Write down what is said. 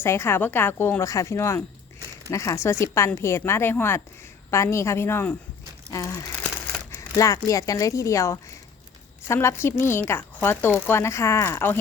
ใสค่ะบ่กล้าโกงหรอกค่ะพี่น้อง นะคะส่วนสิปั่นเพจมาได้ฮอดปานนี้ค่ะพี่น้อง ลากเลียดกันเลยทีเดียว สำหรับคลิปนี้เองกะขอโตวก่อนนะคะเอา